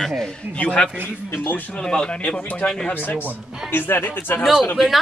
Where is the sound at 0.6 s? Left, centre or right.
Left.